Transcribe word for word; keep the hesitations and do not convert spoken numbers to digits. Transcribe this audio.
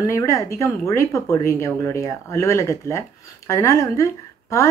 முன்னை விட அதிகம் உழைப்பு போடுவீங்க உங்களுடைய அலுவலகத்தில். அதனால் வந்து.